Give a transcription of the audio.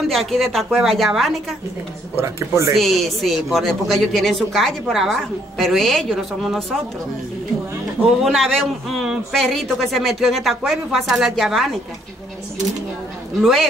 De aquí de esta cueva Yabánica. Por aquí por dentro. Sí, porque ellos tienen su calle por abajo, pero ellos no somos nosotros. Hubo una vez un perrito que se metió en esta cueva y fue a salar Yabánica. Luego.